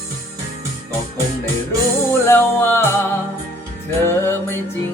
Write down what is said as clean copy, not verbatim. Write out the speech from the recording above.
ก็คงได้รู้แล้วว่า เธอไม่จริง